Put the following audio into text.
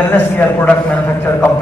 Wellness care product manufacture company.